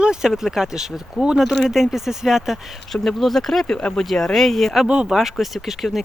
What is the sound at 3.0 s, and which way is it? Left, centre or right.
Speech, centre.